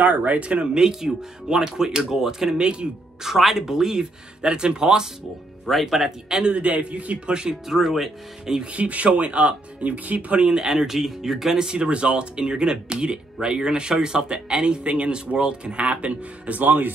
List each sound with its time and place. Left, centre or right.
0.0 s speech: right
0.7 s speech: centre
3.3 s speech: centre
5.7 s speech: centre
6.2 s speech: right
7.6 s speech: centre
8.7 s speech: right; by 11.5 s centre
11.5 s speech: right